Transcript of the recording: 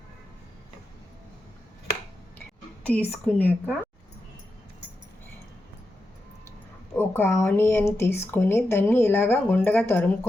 తీసుకున్నాక ఒక ఆనియన్ తీసుకొని దాన్ని ఇలాగా గుండగా తరుముకో.